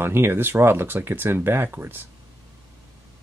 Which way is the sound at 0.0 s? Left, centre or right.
Right.